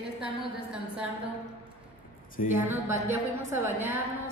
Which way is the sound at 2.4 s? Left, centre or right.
Left.